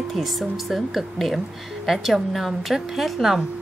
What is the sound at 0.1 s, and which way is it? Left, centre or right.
A woman's voice, centre.